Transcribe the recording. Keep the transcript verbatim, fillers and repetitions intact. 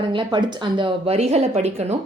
பாருங்களேன், படிச்சு அந்த வரிகளை படிக்கணும்.